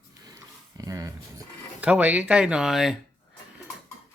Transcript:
เข้าไปใกล้ๆหน่อย